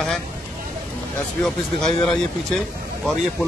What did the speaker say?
है, SP office दिखाई दे रहा है ये पीछे, और ये पुल।